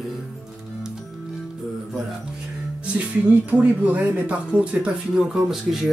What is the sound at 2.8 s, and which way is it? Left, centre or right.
Speech, centre.